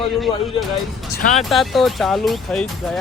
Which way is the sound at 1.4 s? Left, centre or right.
Centre.